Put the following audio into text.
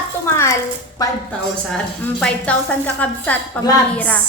Ito mahal. 5,000. 5,000 kakabsat, pamahira.